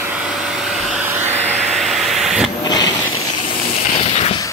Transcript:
(no speech)